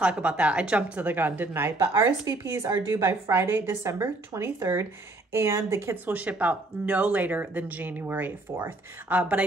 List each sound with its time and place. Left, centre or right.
0.0 s a woman's voice: centre
1.8 s a woman's voice: right
6.1 s speech: centre